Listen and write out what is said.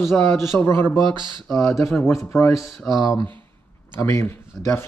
Was just over 100 bucks. Definitely worth the price. I mean, I definitely.